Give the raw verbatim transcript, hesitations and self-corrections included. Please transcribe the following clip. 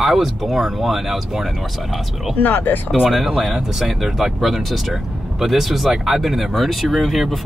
I was born, one, I was born at Northside Hospital. Not this hospital. The one in Atlanta, the same, they're like brother and sister. But this was like, I've been in the emergency room here before.